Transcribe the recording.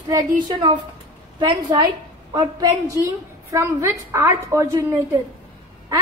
Tradition of Penzai or Penjing from which art originated.